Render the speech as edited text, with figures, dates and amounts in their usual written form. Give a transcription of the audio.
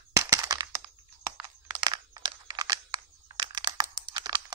(no speech)